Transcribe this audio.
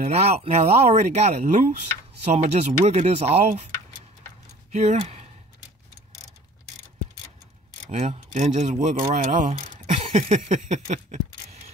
It out. Now I already got it loose, so I'm gonna just wiggle this off here. Well, then just wiggle right off.